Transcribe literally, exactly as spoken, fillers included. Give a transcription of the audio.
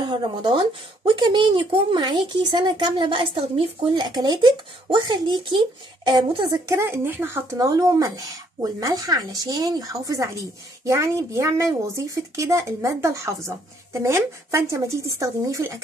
رمضان، وكمان يكون معاكي سنة كاملة بقى استخدميه في كل اكلاتك. وخليكي متذكرة ان إحنا حطينا له ملح، والملح علشان يحافظ عليه، يعني بيعمل وظيفة كده المادة الحافظة، تمام؟ فانت لما تيجي تستخدميه في الأكل.